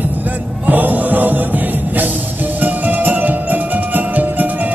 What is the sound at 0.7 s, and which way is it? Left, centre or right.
Music, right.